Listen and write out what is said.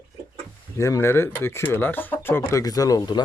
Yemleri döküyorlar. Çok da güzel oldular.